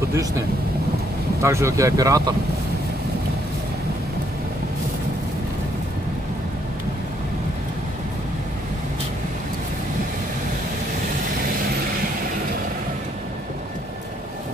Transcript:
Никудышный, так же как и оператор.